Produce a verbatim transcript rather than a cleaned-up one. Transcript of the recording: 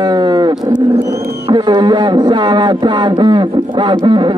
Gol yang sangat cantik. Kaki.